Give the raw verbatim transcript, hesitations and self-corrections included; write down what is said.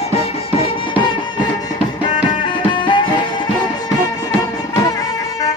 (no speech)